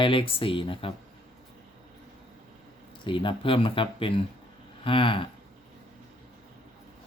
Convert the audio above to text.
เลข 4 นะครับ 4 นับเพิ่มนะครับเป็น 5